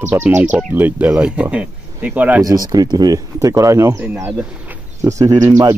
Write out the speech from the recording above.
Pra tomar um copo de leite dela aí, pá. Tem coragem. Os inscritos ver. Tem coragem não? Tem nada. Seu Severino mais.